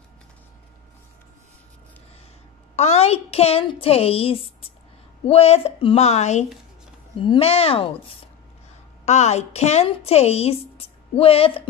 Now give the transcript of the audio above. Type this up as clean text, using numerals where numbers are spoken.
I can taste with my mouth. I can taste with